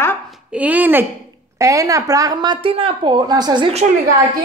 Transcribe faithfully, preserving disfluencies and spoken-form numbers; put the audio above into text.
Είναι ένα πράγμα, τι να πω, να σας δείξω λιγάκι.